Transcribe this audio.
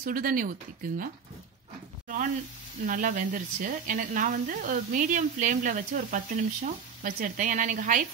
சுடுதண்ணி ஊற்றிக்குங்க. ப்ரான் நல்லா வெந்துருச்சு. எனக்கு நான் வந்து மீடியம் ஃப்ளேமில் வச்சு ஒரு 10 நிமிஷம் வச்சு எடுத்தேன். ஏன்னா நீங்கள் ஹை